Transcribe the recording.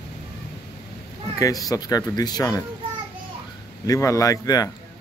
Okay, subscribe to this channel. Leave a like there.